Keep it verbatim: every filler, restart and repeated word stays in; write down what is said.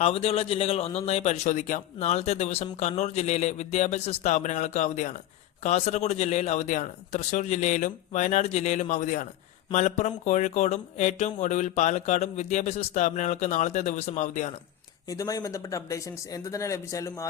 അവധിയുള്ള ജില്ലകൾ ഒന്നൊന്നായി പരിശോധിക്കാം. നാളത്തെ ദിവസം കണ്ണൂർ ജില്ലയിലെ വിദ്യാഭ്യാസ സ്ഥാപനങ്ങൾക്ക് അവധിയാണ്. കാസർഗോഡ് ജില്ലയിൽ അവധിയാണ്. തൃശൂർ ജില്ലയിലും വയനാട് ജില്ലയിലും അവധിയാണ്. മലപ്പുറം, കോഴിക്കോടും ഏറ്റവും ഒടുവിൽ പാലക്കാടും വിദ്യാഭ്യാസ സ്ഥാപനങ്ങൾക്ക് നാളത്തെ ദിവസം അവധിയാണ്. ഇതുമായി ബന്ധപ്പെട്ട അപ്ഡേഷൻസ് എന്ത് തന്നെ ലഭിച്ചാലും.